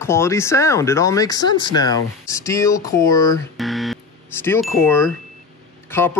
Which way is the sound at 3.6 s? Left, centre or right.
Centre.